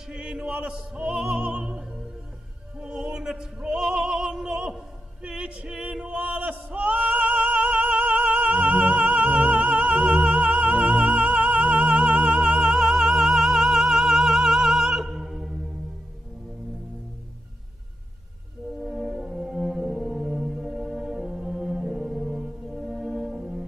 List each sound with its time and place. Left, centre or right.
0.1 s opera: centre
5.9 s singing: right; by 15.5 s centre
18.8 s music: centre
19.1 s brass instrument: centre
21.2 s music: centre